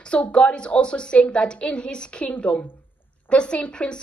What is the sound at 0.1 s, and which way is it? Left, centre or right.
A woman's voice, left.